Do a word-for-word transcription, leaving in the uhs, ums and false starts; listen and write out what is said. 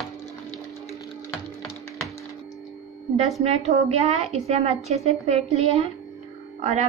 दस मिनट हो गया है, इसे हम अच्छे से फेंट लिए हैं। और अब।